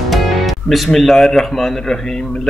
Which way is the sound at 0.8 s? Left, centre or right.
Centre.